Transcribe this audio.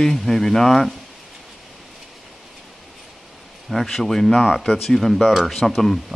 Maybe not. Actually not. That's even better. Something